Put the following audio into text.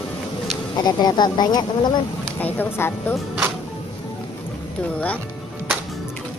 Ada berapa banyak teman-teman? Kita hitung 1, 2,